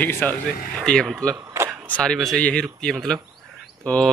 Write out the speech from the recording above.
हिसाब से है, मतलब सारी बसें यही रुकती है मतलब। तो।